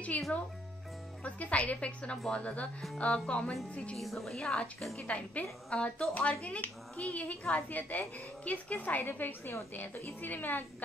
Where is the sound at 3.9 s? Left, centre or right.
Centre.